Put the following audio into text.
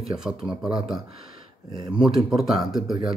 che ha fatto una parata molto importante, perché